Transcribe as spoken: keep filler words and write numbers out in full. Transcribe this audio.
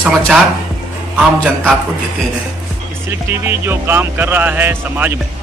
समाचार आम जनता को देते रहे। सिल्क टीवी जो काम कर रहा है समाज में।